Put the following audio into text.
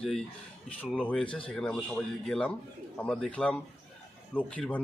যেই স্টলগুলো হয়েছে সেখানে আমরা সবাই গেলাম, আমরা দেখলাম লক্ষ্মীর ভাণ্ডার।